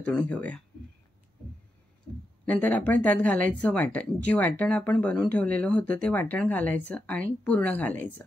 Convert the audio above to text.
परतून घेऊया. नंतर आपण त्यात घालायचं वाटण. जे वाटण आपण बनवून ठेवलेलं होतं ते वाटण घालायचं आणि पूर्ण घालायचं.